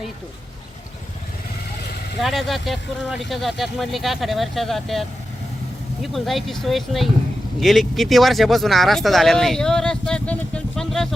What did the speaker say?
इथून गाड्या जात्यात, कुरणवाडीच्या जात्यात, मल्लिका खाडेवरच्या जात्यात. इकडून जायची सोयच नाही. गेली किती वर्षापासून हा रस्ता झालेला नाही? ह्यो रस्ता कमीत कमी 15.